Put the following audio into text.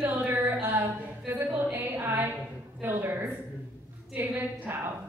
Builder of Physical AI Builders, David Tao.